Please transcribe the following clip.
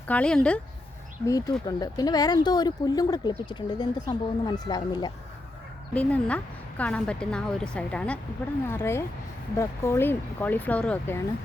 തക്കാളിയുണ്ട്, ബീറ്റ്റൂട്ടുണ്ട്, പിന്നെ വേറെ എന്തോ ഒരു പുല്ലും കൂടെ കിളിപ്പിച്ചിട്ടുണ്ട്. ഇതെന്ത് സംഭവമെന്ന് മനസ്സിലാകുന്നില്ല. ഇവിടെ നിന്നാൽ കാണാൻ പറ്റുന്ന ആ ഒരു സൈഡാണ്. ഇവിടെ നിറയെ ബ്രക്കോളിയും കോളിഫ്ലവറും ഒക്കെയാണ്.